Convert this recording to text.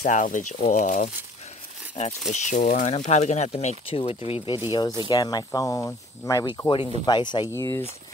Salvage all. That's for sure. And I'm probably going to have to make 2 or 3 videos. Again, my phone, my recording device I use.